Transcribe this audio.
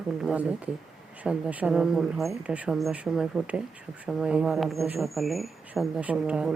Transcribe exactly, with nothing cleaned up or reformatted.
ফুল মালতী। সন্ধ্যার সময় ফুল হয়, এটা সন্ধ্যার সময় ফোটে, সব সময় আবার আপনার সকালে সন্ধ্যার সময়।